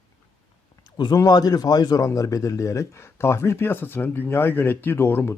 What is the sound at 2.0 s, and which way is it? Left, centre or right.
Speech, left.